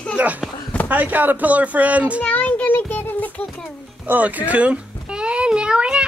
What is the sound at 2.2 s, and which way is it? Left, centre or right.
Child singing, left.